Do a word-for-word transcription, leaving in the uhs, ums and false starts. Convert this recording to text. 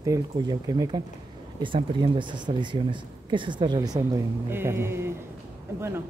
Telco y Yauhquemehcan están perdiendo estas tradiciones. ¿Qué se está realizando en el Carmen? Eh, bueno.